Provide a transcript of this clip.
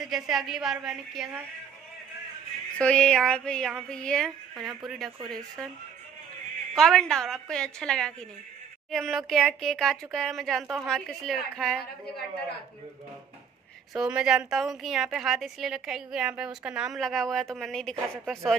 जैसे अगली बार मैंने किया था। सो ये यहाँ पे ये है और यहाँ पूरी decoration. Comment down आपको ये अच्छा लगा कि नहीं। ये हम लोग के यहाँ केक आ चुका है। मैं जानता हूँ हाथ किस लिए रखा है। सो मैं जानता हूँ कि यहाँ पे हाथ इसलिए रखा है क्योंकि यहाँ पे उसका नाम लगा हुआ है, तो मैं नहीं दिखा सकता, सॉरी।